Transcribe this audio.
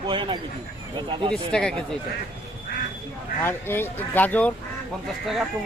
30 টাকা কেজি এটা। আর এই গাজর? 50 টাকা।